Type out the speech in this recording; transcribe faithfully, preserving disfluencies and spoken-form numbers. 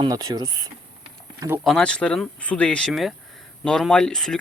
Anlatıyoruz. Bu anaçların su değişimi normal sülük.